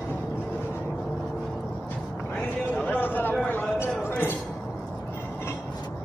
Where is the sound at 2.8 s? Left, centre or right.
Left.